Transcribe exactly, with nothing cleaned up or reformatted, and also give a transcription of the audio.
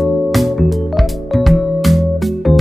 (no speech)